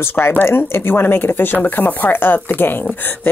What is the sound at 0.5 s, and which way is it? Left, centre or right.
Speech, left.